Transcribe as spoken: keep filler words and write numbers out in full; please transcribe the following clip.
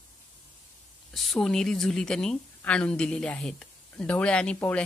सोनेरी झुली त्यांनी आणून दिलेली आहेत. ढवळ्या आणि पवळ्या.